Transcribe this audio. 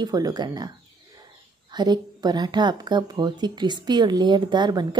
Follow करना। हर एक पराठा आपका बहुत ही क्रिस्पी और लेयरदार बनकर।